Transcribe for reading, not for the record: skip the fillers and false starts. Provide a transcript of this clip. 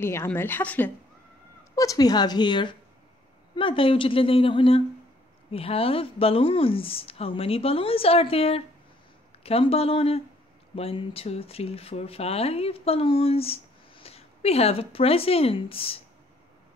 لعمل حفلة. What we have here? ماذا يوجد لدينا هنا؟ We have balloons. How many balloons are there? كم بالونة؟ 1, 2, 3, 4, 5 balloons. We have a present.